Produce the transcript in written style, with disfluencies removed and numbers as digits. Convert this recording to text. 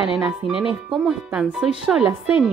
Nenas y nenes, ¿cómo están? Soy yo, la Seño.